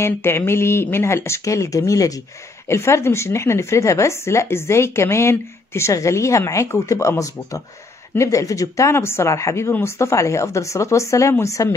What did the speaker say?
تعملي منها الاشكال الجميلة دي. الفرد مش ان إحنا نفردها بس، لا، إزاي كمان تشغليها معاك وتبقى مظبوطة. نبدأ الفيديو بتاعنا بالصلاة على الحبيب المصطفى عليه أفضل الصلاة والسلام، ونسمي.